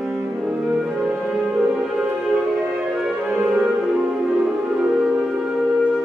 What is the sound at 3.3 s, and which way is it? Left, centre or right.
Music, centre.